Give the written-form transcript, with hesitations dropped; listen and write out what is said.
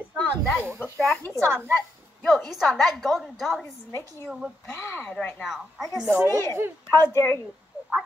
Isan, that golden dog is making you look bad right now. I can see it. How dare you?